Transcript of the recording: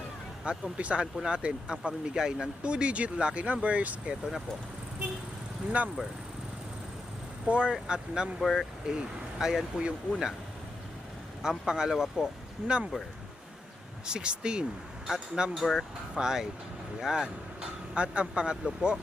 At umpisahan po natin ang pamimigay ng 2-digit lucky numbers. Ito na po. Number 4 at number 8. Ayan po yung una. Ang pangalawa po, number 16 at number 5. Ayan. At ang pangatlo po,